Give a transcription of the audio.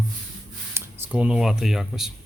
Склонувати якось.